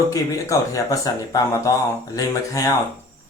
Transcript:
KPay အကောင့်ထဲကပိုက်ဆံတွေပါမသွားအောင်အလိမ်မခံရအောင်။